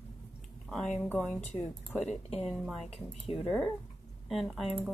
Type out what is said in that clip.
I am going to put it in my computer, and I am going